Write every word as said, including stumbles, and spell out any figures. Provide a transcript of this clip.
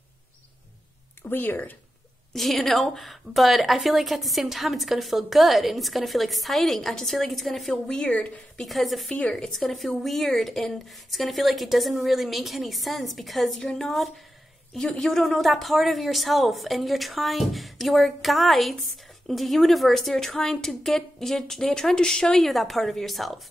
weird, you know? But I feel like at the same time, it's gonna feel good and it's gonna feel exciting. I just feel like it's gonna feel weird because of fear. It's gonna feel weird and it's gonna feel like it doesn't really make any sense because you're not, you, you don't know that part of yourself, and you're trying, your guides, the universe, they're trying to get, they're trying to show you that part of yourself.